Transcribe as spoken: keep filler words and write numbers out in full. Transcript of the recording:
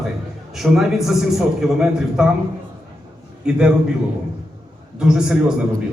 Що навіть за сімсот кілометрів там іде рубілово. Дуже серйозне рубілово.